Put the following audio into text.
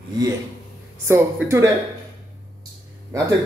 Yeah. So for today, I take